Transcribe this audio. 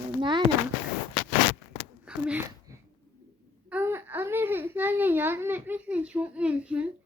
Ne alaka? Ama efektlerle yardım etmek de çok mümkün.